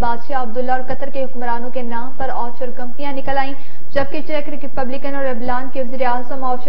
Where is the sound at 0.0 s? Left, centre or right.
Centre.